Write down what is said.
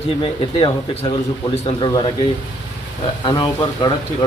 મેં એટલી અપેક્ષા કરું છું પોલીસ તંત્ર દ્વારા કે આના ઉપર કડકથી.